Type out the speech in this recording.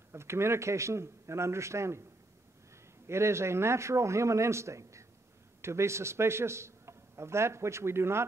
of communication and understanding. It is a natural human instinct to be suspicious of that which we do not